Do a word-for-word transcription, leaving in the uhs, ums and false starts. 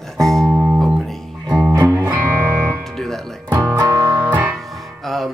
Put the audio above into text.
That's open E to do that lick. Um,